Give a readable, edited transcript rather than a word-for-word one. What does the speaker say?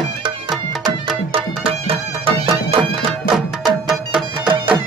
(no speech)